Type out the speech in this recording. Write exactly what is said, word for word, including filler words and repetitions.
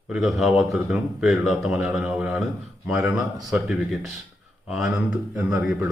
ഒരു കഥാപാത്രത്തിനും പേരിടാത്ത മലയാള നോവലാണ് മരണ സർട്ടിഫിക്കറ്റ്. ആനന്ദ് എന്നറിയപ്പെടുന്ന.